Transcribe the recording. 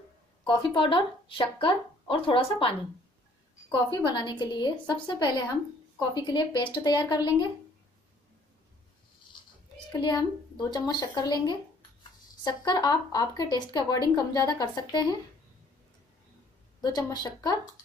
Coffee powder, शक्कर और थोड़ा सा पानी। कॉफ़ी बनाने के लिए सबसे पहले हम कॉफ़ी के लिए पेस्ट तैयार कर लेंगे। इसके लिए हम 2 चम्मच शक्कर लेंगे। शक्कर आप आपके टेस्ट के अकॉर्डिंग कम ज़्यादा कर सकते हैं। 2 चम्मच शक्कर।